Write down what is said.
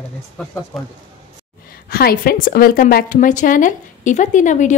First class quality. Hi friends, welcome back to my channel. ಇವತ್ತಿನ video.